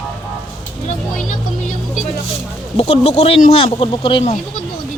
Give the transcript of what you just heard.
Wala buhay na, pamilya mo din. Bukod-bukurin mo ha, bukod-bukurin mo. Ay, bukod-bukod din.